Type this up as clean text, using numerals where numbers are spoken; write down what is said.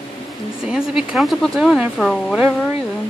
He seems to be comfortable doing it for whatever reason.